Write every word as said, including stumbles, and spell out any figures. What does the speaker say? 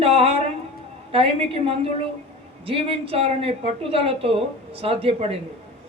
ఆహారం, టైంకి మందులు, జీవించాలనే పట్టుదలతో సాధ్యపడింది.